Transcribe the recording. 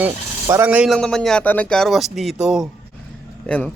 Parang ngayon lang naman yata nagkarwas dito. Ayan, oh.